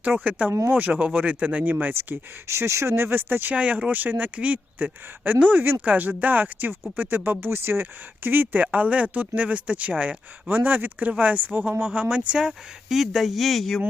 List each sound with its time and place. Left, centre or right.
0.0 s speech: right; by 13.8 s centre